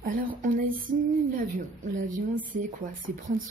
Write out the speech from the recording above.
Alors, on a ici l'avion. L'avion, c'est quoi? C'est prendre